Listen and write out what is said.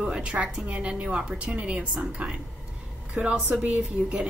attracting in a new opportunity of some kind. Could also be if you get